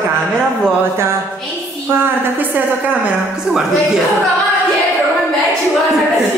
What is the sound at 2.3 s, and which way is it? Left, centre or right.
Speech, right.